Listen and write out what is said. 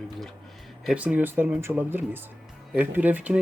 Güzel. Hepsini göstermemiş olabilir miyiz? F1 F2 ne?